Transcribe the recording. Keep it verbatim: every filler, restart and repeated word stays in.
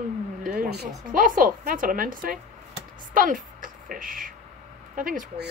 Plossl. Plossl! That's what I meant to say. Stunfisk. I think it's weird.